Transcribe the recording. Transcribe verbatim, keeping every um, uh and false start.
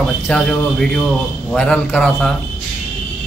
बच्चा जो video viral करा था।